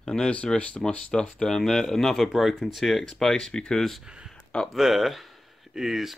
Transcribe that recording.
And there's the rest of my stuff down there. Another broken TX base, because up there is